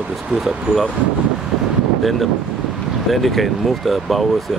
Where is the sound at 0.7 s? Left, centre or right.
Right.